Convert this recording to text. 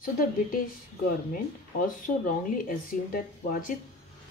So the British government also wrongly assumed that Wajid